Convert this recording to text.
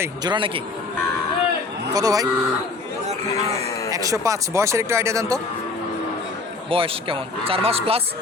এই জোড়া নাকি? কত ভাই? 105। বয়সের একটু আইডিয়া দেন তো, বয়স কেমন? 4 মাস প্লাস।